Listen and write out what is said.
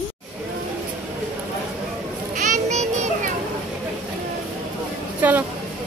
চলো।